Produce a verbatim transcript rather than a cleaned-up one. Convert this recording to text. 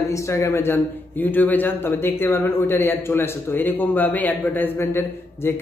ইনস্টাগ্রামে যান, ইউটিউবে যান, তবে দেখতে পারবেন ওইটার অ্যাড চলে আসে। তো এরকমভাবে অ্যাডভার্টাইজমেন্টের যে।